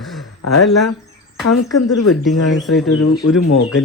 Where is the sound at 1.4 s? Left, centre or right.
Left.